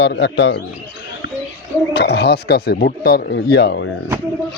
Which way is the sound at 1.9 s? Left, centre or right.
Left.